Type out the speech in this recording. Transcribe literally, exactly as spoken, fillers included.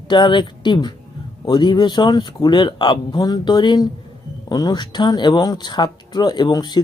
Interactive অধিবেশন, স্কুলের আভ্যন্তরীণ অনুষ্ঠান এবং ছাত্র এবং।